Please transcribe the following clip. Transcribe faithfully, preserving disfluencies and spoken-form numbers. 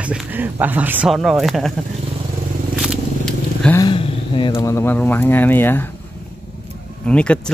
Pak Warsono ya. Ini teman-teman rumahnya ini ya. Ini kecil.